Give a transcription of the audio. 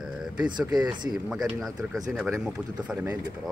Penso che sì, magari in altre occasioni avremmo potuto fare meglio, però.